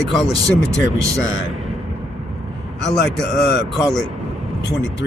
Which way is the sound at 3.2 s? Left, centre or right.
Centre.